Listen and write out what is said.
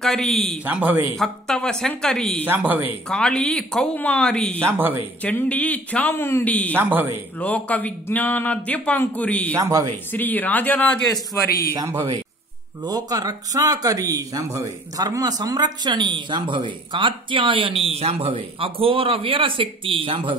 కరి శాంభవే. భక్తవ శంకరి శాంభవే. కాళీ కౌమారి శాంభవే. చండీ చాముండి శాంభవే. లోక విజ్ఞాన దీపాంకురి శాంభవే. శ్రీ రాజరాజేశ్వరి శాంభవే. లోక రక్షాకరి శాంభవే. ధర్మ సంరక్షణి శాంభవే. కాత్యాయని శాంభవే. అఘోర వీరశక్తి శాంభవే.